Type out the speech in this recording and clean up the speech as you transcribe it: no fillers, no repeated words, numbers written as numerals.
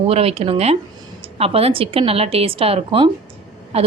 ஊற வைக்கணுங்க. அப்போ தான் சிக்கன் நல்லா டேஸ்ட்டாக இருக்கும். அது.